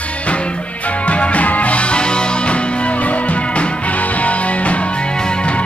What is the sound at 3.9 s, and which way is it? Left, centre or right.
Music, left.